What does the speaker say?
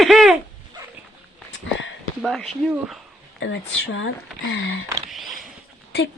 Başlıyor. Evet, şu an tek.